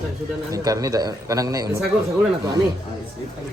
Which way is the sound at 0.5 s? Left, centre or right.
Centre.